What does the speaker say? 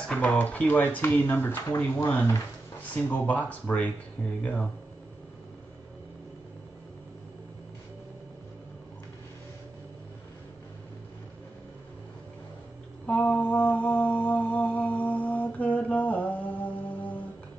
Basketball PYT number 21, single box break. Here you go. Ah, good luck.